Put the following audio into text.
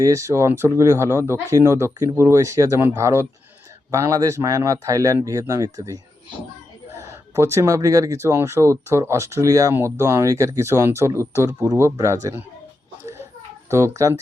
দেশ ও অঞ্চলগুলি হলো দক্ষিণ ও দক্ষিণ পূর্ব এশিয়া, যেমন Bharat, Bangladesh, Myanmar, Thailand, Vietnam ইত্যাদি। পশ্চিম আফ্রিকার কিছু অংশ, উত্তর অস্ট্রেলিয়া, মধ্য আমেরিকার কিছু অঞ্চল, উত্তর পূর্ব ব্রাজিল। তো ক্রান্তি।